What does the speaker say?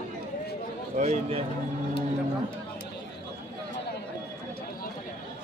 ওই।